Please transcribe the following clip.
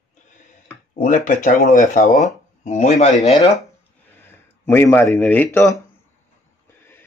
Un espectáculo de sabor, muy marinero, muy marinerito.